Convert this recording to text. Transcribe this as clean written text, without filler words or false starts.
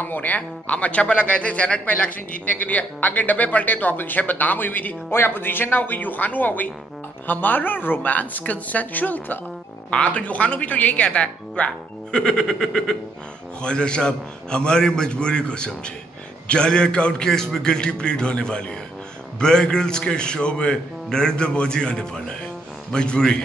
हो रहे हैं। हम अच्छा भला गए थे सेनेट में इलेक्शन जीतने के लिए, आगे डब्बे पलटे तो अपोजिशन बदनाम हुई हुई थी। और अपोजिशन ना हो गई, यूखानू हो गई। हमारा रोमांस कंसेंशुअल था। हाँ तो यूखानू भी तो यही कहता है। ख्वाजा साहब, हमारी मजबूरी को समझे। जाली अकाउंट केस में गिल्टी प्लीड होने वाली है। बेयर ग्रिल्स के शो में नरेंद्र मोदी आने वाला है, मजबूरी है।